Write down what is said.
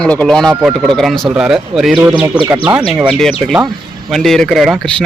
உங்களுக்கு லோனாக போட்டு கொடுக்குறேன்னு சொல்கிறாரு. ஒரு 20-30 கட்டினா நீங்கள் வண்டி எடுத்துக்கலாம். வண்டி இருக்கிற இடம்.